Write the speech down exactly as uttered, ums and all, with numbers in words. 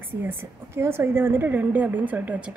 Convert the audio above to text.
Years. ஓகேவா? So இதை வந்துட்டு ரெண்டு அப்படின்னு சொல்லிட்டு வச்சுக்கலாம்.